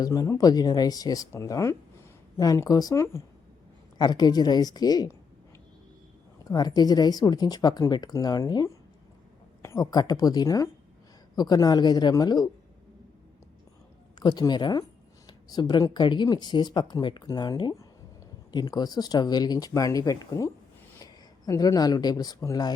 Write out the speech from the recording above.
మనం పుదీనా రైస్ చేసుకుందాం. దానికోసం అర కేజీ రైస్కి అర కేజీ రైస్ ఉడికించి పక్కన పెట్టుకుందామండి. ఒక కట్ట పుదీనా, ఒక 4-5 రెమ్మలు కొత్తిమీర శుభ్రంగా కడిగి మిక్స్ చేసి పక్కన పెట్టుకుందామండి. దీనికోసం స్టవ్ వెలిగించి బాండీ పెట్టుకుని అందులో 4 టేబుల్ స్పూన్ల.